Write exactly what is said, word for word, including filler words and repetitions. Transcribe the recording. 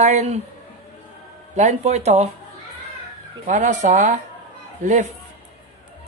Line, line po ito para sa left.